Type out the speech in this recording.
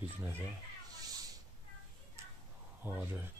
Weakness है। और।